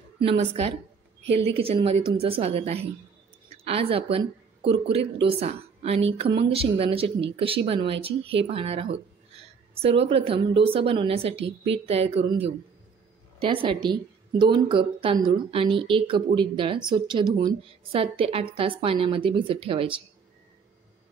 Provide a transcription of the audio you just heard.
नमस्कार, हेल्दी किचनमध्ये तुमचं स्वागत आहे. आज आपण कुरकुरीत डोसा आणि खमंग शेंगदाणा चटणी कशी बनवायची हे पाहणार आहोत. सर्वप्रथम डोसा बनवण्यासाठी पीठ तयार करून घेऊ. त्यासाठी 2 कप तांदूळ आणि 1 कप उडीद डाळ स्वच्छ धुवून 7 ते 8 तास पाण्यामध्ये भिजत ठेवायचे.